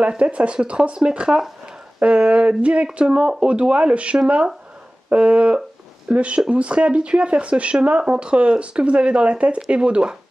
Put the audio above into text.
La tête, ça se transmettra directement au doigt, le chemin. Vous serez habitué à faire ce chemin entre ce que vous avez dans la tête et vos doigts.